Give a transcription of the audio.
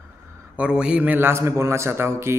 और वही मैं लास्ट में बोलना चाहता हूँ कि।